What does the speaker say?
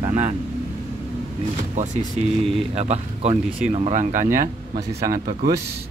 Kanan. Ini untuk posisi kondisi nomor rangkanya masih sangat bagus.